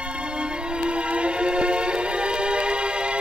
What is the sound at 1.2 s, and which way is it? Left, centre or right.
Music, right.